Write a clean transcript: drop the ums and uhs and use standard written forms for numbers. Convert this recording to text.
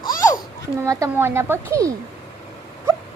সোনামাতা ময়না পাখি।